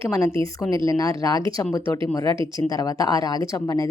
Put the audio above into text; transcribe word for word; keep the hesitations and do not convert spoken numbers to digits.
మనం తీసుకుని వెళ్ళిన రాగి చెంబుతోటి ముర్రటి ఇచ్చిన తర్వాత ఆ రాగి చెంబు అనేది.